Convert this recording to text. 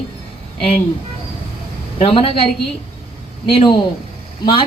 And Ramana గారికి నేను మా.